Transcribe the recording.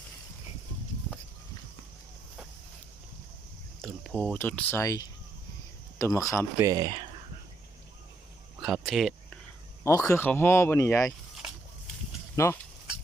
ต้นโพ ต้นไทร ต้นมะขามแป มะขามเทศ อ๋อ เครือเขาห่อบ่นี่ยาย เนาะ